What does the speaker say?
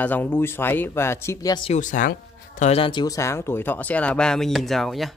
Dòng đuôi xoáy và chip LED siêu sáng. Thời gian chiếu sáng tuổi thọ sẽ là 30.000 giờ nhá.